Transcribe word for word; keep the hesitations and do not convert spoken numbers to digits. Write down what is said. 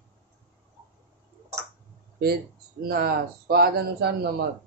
फिर ना स्वाद अनुसार नमक।